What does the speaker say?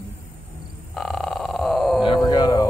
Oh. Never got out.